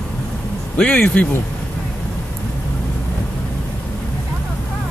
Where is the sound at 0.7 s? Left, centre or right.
Left.